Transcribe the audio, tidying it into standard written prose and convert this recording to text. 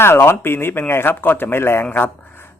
น้าร้อนปีนี้เป็นไงครับ ก็จะไม่แรงครับ